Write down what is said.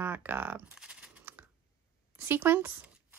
sequins.